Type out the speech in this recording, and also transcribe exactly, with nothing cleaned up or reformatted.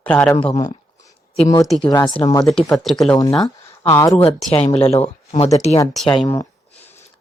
ప్రారంభము. తిమోతికి వ్రాసిన మొదటి పత్రికలో ఉన్న ఆరు అధ్యాయములలో మొదటి అధ్యాయము.